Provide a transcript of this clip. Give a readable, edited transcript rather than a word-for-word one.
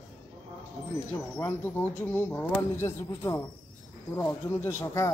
ଯଦି ନିଜେ ଭଗବାନ ତୁ କହୁଛୁ, ମୁଁ ଭଗବାନ ନିଜେ ଶ୍ରୀକୃଷ୍ଣ, ତୋର ଅର୍ଜୁନ ଯେ ସଖା।